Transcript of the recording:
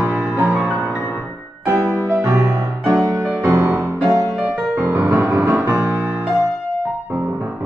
(no speech)